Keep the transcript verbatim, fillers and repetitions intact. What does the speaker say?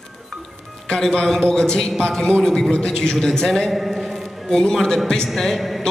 Care va îmbogăți patrimoniul Bibliotecii Județene un număr de peste.